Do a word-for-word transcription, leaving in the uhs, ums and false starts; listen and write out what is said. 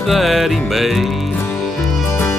That he made.